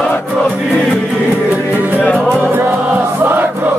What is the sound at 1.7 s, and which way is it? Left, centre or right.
Music, right.